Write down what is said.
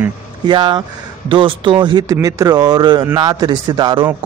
या दोस्तों, हित मित्र और नात रिश्तेदारों।